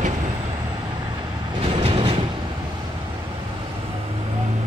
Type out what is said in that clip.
(no speech)